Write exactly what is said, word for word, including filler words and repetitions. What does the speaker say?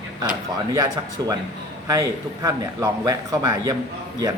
เออขออนุญาตชักชวนให้ทุกท่านเนี่ยลองแวะเข้ามาเยี่ยมเยียน